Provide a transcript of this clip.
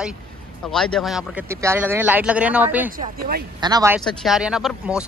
तो भाई देखो यहाँ पर कितनी प्यारी लग रही है, लाइट लग रही है ना वहाँ पे, है ना, वाइब्स अच्छी आ रही है ना। पर मौसम।